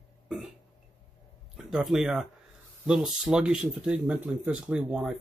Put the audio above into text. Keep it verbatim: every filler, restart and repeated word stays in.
Definitely a little sluggish and fatigued mentally and physically. One I